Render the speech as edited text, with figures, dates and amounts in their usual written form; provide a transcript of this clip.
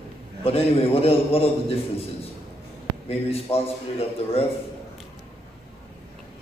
But anyway, what are the differences? Main responsibility of the ref.